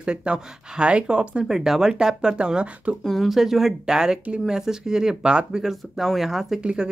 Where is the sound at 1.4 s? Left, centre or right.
Centre.